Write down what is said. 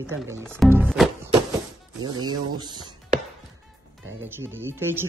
Também, isso aqui foi... Meu Deus! Pega direito aí de